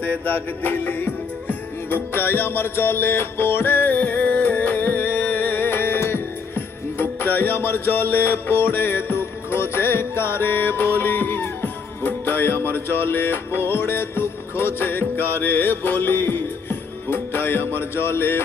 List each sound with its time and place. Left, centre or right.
0.0 s music: left